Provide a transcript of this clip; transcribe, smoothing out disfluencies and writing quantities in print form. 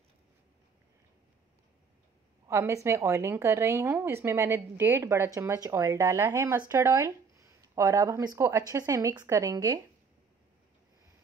अब मैं इसमें ऑयलिंग कर रही हूँ। इसमें मैंने 1.5 बड़ा चम्मच ऑयल डाला है, मस्टर्ड ऑयल। और अब हम इसको अच्छे से मिक्स करेंगे।